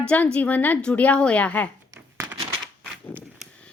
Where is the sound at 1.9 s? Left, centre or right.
Right.